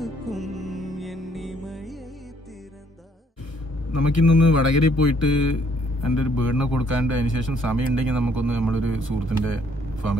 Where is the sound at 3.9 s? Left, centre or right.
Left.